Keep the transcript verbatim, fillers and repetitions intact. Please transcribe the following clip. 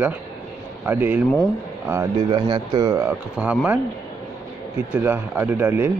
Dah ada ilmu, dia dah nyata kefahaman, kita dah ada dalil.